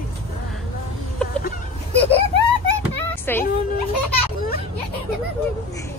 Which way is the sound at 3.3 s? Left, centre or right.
Centre.